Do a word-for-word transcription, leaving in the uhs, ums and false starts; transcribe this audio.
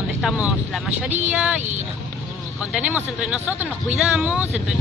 Donde estamos la mayoría y nos contenemos entre nosotros, nos cuidamos entre